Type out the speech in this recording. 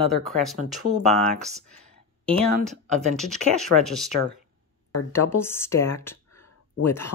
Another Craftsman toolbox and a vintage cash register are double stacked with.